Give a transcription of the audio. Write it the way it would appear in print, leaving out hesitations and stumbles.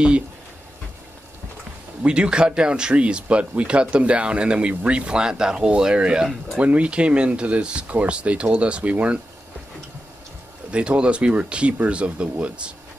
We do cut down trees, but we cut them down and then we replant that whole area. When we came into this course, they told us we weren't, they told us we were keepers of the woods.